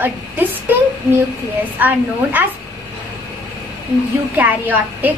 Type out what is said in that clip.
A distinct nucleus are known as eukaryotic.